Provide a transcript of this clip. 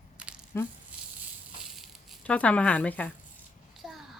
ชอบทำอาหารไหมคะ ชอบ